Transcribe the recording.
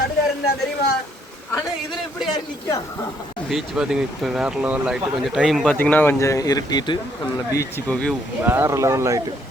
தெரியுமா? ஆனா இதுல எப்படி யாரும் நிக்கா? பீச் பார்த்தீங்கன்னா இப்போ வேறு லெவலில் ஆகிட்டு. கொஞ்சம் டைம் பார்த்தீங்கன்னா கொஞ்சம் இருட்டிட்டு அந்த பீச் இப்போ வியூ வேறு லெவலில் ஆகிட்டு.